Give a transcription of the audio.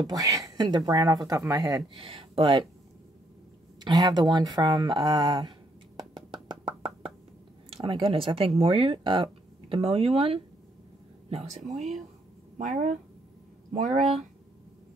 The brand off the top of my head, but I have the one from oh my goodness, I think Moyu, the Moyu one. No, is it Moyu? Myra? Moira?